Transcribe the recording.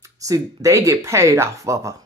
See, they get paid off of her.